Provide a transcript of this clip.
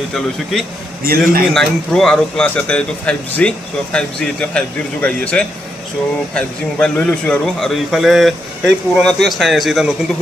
এতিয়া লৈছোঁ কি Realme 9 Pro আৰু প্লাছ ইয়াতে এইটো 5G। চ' 5G, এতিয়া 5Gৰ যুগ আহি আছে। চ' 5G mobile লৈ লৈছোঁ। আৰু ইফালে সেই পুৰণাটোৱে চাই আছে, এতিয়া নতুনটো।